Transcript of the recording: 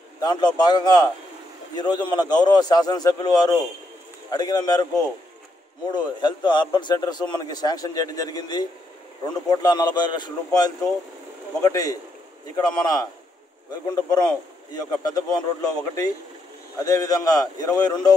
దాంట్లో భాగంగా ఈరోజు మన గౌరవ శాసనసభ్యులు వారు అడిగిన మేరకు 3 health urban centres మనకి శాంక్షన్ చేయడం జరిగింది. 2,40,00,000 రూపాయలతో ఒకటి ఇక్కడ మన వైకుంఠపురం ఈ యొక్క పెద్దభవన్ రోడ్లో ఒకటి, అదేవిధంగా 22వ.